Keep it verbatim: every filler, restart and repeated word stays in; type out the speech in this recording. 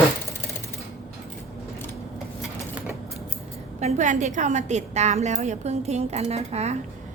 เพื่อนๆที่เข้ามาติดตามแล้วอย่าเพิ่งทิ้งกันนะคะ